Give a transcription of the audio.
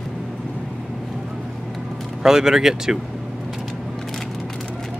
Probably better get two.